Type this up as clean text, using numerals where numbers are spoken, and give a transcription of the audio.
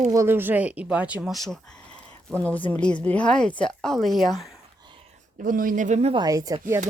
Вже і бачимо, що воно в землі зберігається, але воно і не вимивається. Я